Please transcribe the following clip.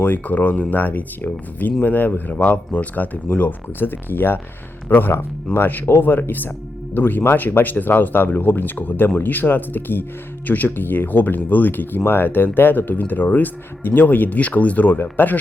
Корони навіть. Він мене вигравав, можна сказати, в нульовку. І все-таки я програв. Матч over і все. Другий матч, як бачите, зразу ставлю гоблінського демолішера. Це такий чувачок, є гоблін великий, який має ТНТ, тобто він терорист, і в нього є дві шкали здоров'я. Перша